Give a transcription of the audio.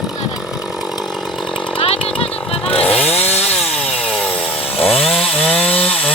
Abi öte dur bak.